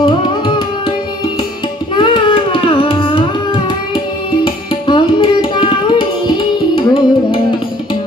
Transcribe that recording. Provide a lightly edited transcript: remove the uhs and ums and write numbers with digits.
अमृताहुनी गोड.